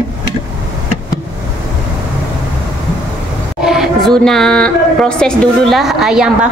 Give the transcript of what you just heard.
Zu nak proses dululah ayam.